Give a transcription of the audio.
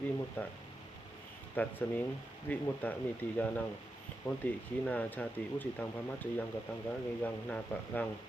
Vimuttasmiṃ vimuttamiti ñāṇaṃ hoti. Khīṇā jāti, vusitaṃ brahmacariyaṃ, kataṃ karaṇīyaṃ, nāparaṃ